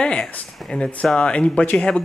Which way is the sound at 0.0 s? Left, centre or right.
Centre.